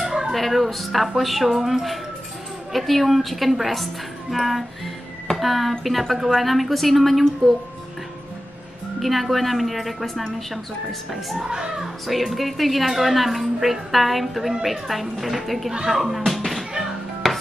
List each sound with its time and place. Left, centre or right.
0.0 s music: centre
0.3 s speech: centre
9.0 s speech: centre
11.4 s speech: centre
12.1 s speech: centre
16.3 s music: centre